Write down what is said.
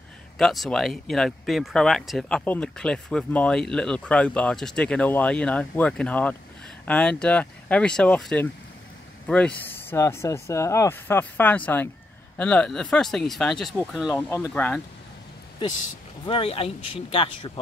Guts away, you know, being proactive up on the cliff with my little crowbar, just digging away, you know, working hard. And every so often, Bruce says, oh, I found something. And look, the first thing he's found, just walking along on the ground, this very ancient gastropod.